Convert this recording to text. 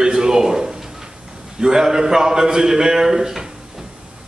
Praise the Lord. You having problems in your marriage?